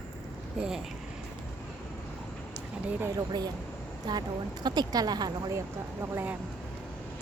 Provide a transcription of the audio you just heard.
เนี่ย อันนี้ในโรงเรียนด้านโน้นก็ติดกันแหละค่ะโรงเรียนกับโรงแรม